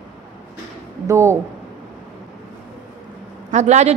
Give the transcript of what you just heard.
2। अगला जो